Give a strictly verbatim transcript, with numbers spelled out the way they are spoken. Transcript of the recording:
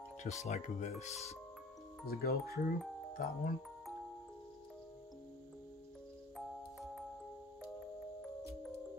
Just like this. Does it go through that one?